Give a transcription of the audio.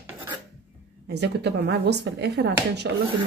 عايزاكم تتابعوا معايا الوصفة الآخر عشان ان شاء الله.